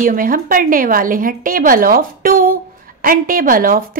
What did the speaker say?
Video में हम पढ़ने वाले हैं table of 2 and table of.